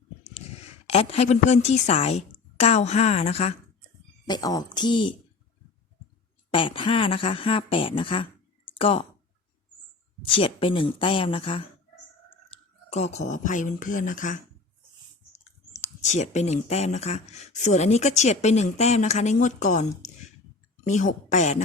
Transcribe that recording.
แอดให้เพื่อนๆที่สาย 95 นะคะ ไปออกที่ 85 นะคะ 58 นะคะ ก็เฉียดไปหนึ่งแต้มนะคะ ก็ขออภัยเพื่อนๆนะคะ เฉียดไปหนึ่งแต้มนะคะ ส่วนอันนี้ก็เฉียดไปหนึ่งแต้มนะคะ ในงวดก่อนมี 68